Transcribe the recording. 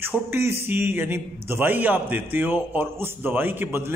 छोटी सी यानी दवाई आप देते हो और उस दवाई के बदले।